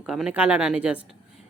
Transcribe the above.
মানে কালার আনে জাস্ট।